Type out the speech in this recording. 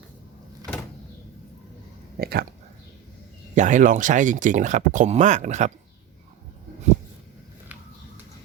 นะครับ อยากให้ลองใช้จริง ๆ นะครับ คมมากนะครับ